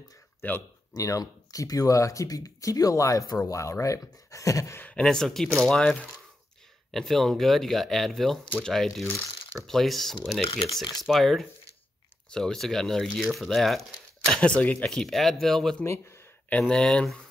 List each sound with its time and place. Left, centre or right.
0.4 s speech: left
0.9 s speech: left
4.7 s speech: left
5.0 s speech: centre
9.0 s speech: left
9.7 s speech: centre
10.7 s speech: left
11.1 s speech: centre
14.5 s speech: centre
14.9 s speech: centre
15.8 s speech: left
16.6 s speech: centre